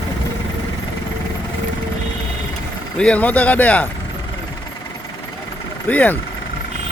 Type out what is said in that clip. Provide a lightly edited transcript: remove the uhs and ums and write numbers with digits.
ரியன் மொத்த காட்டையா? ரியன்.